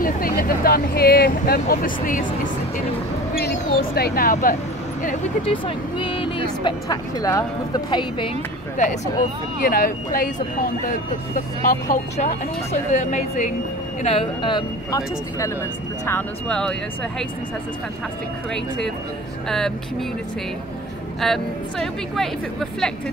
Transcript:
The thing that they've done here, obviously it's in a really poor state now, but you know, if we could do something really spectacular with the paving that it sort of, you know, plays upon our culture and also the amazing, you know, artistic elements of the town as well. You know, so Hastings has this fantastic creative community. So it'd be great if it reflected.